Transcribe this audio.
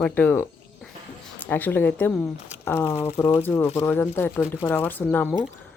But యాక్చువల్గా అయితే ఒక రోజంతా 24 అవర్స్ ఉన్నాము.